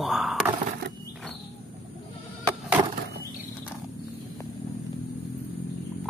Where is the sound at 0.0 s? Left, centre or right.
Centre.